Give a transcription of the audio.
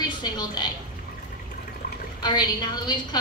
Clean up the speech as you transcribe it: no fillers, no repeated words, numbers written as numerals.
Single day. Alrighty, now that we've covered